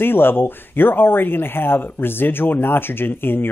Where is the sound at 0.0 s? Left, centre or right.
Left.